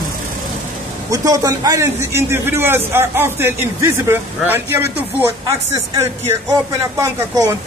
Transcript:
Without an identity, individuals are often invisible and able to vote, access healthcare, open a bank account,